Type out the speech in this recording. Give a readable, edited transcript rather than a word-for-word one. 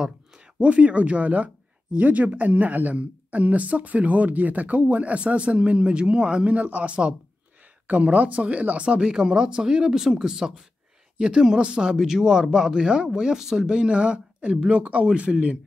وفي عجالة يجب أن نعلم أن السقف الهوردي يتكون أساسا من مجموعة من الأعصاب، كمرات صغيرة. الأعصاب هي كمرات صغيرة بسمك السقف، يتم رصها بجوار بعضها ويفصل بينها البلوك أو الفلين.